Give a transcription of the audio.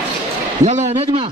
يلا يا نجمه.